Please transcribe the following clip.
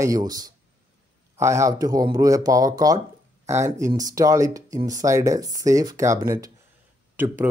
Use. I have to homebrew a Powercode and install it inside a safe cabinet to